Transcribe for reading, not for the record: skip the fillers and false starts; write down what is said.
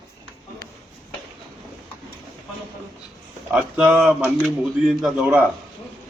आजचा माननीय मोदींचा दौरा.